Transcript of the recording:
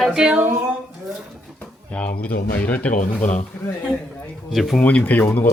갈게요. 야, 우리도 엄마 이럴 때가 오는구나. 그래. 아이고. 이제 부모님 댁에 오는 거.